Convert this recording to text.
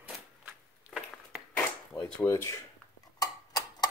Light switch.